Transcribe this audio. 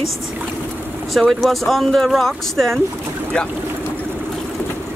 So it was on the rocks then? Yeah.